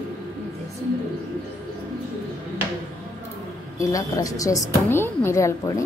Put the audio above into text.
ఇలా క్రష్ చేసుకొని మిరియాల పొడి.